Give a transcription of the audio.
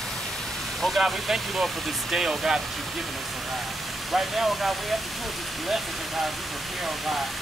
Oh God, we thank you, Lord, for this day, oh God, that you've given us, oh God. Right now, oh God, we ask that you will just bless us, oh God, as we prepare, oh God,